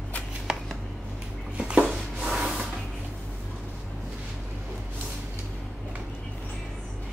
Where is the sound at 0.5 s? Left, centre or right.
Centre.